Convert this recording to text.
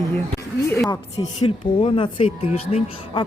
І акції Сільпо на цей тиждень.